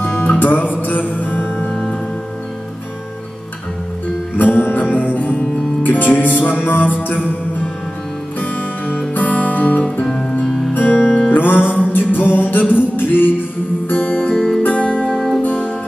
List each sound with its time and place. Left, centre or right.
0.0 s music: left
0.4 s music: left
4.4 s music: left
8.4 s music: left
11.0 s music: left
11.2 s music: left
14.3 s music: centre
14.7 s music: left